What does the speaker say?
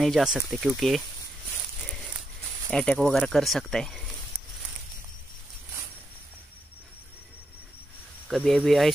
नहीं जा सकते क्योंकि अटैक वगैरह कर सकता है। कभी अभी।